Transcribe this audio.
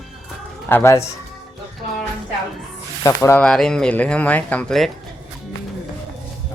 આ બાજ કપડાં વારીને મેલું હું મેં કમ્પ્લીટ.